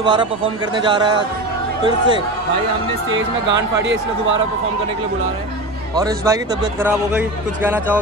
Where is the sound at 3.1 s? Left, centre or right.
Right.